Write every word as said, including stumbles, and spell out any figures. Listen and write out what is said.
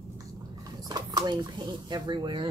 As I fling paint everywhere.